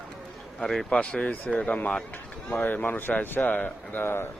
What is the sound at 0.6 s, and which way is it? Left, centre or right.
Speech, centre.